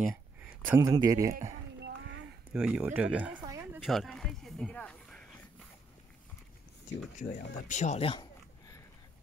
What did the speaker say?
层层叠叠，就有这个漂亮，就这样的漂亮。